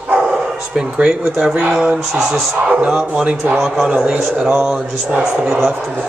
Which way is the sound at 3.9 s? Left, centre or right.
Right.